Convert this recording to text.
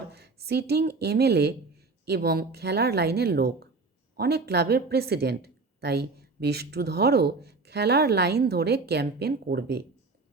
Sitting MLA এবং খেলার লাইনের লোক, অনেক ক্লাবের প্রেসিডেন্ট, তাই বিষ্টুধরও খেলার লাইন ধরে ক্যাম্পেন করবে।